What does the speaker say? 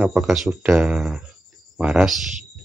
Apakah sudah waras?